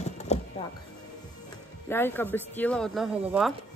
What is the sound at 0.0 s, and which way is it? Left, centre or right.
Music, left.